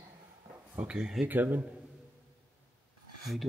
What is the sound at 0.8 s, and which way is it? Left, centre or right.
Speech, centre.